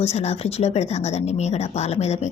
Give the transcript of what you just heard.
అలా ఫ్రిడ్జ్లో పెడతాం కదండి మీగడ పాల మీద.